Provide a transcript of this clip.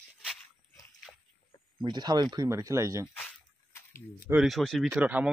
मैदेर थाबायनो फैमारो खेलायजों ओरै ससे बिथोराव थांबाव।